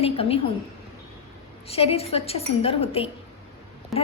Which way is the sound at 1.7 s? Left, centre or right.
Left.